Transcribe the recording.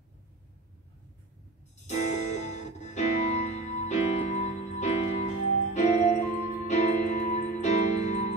(no speech)